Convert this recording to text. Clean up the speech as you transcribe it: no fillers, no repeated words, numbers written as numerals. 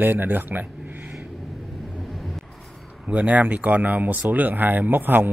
Lên là được này. Vườn em thì còn một số lượng hài mốc hồng.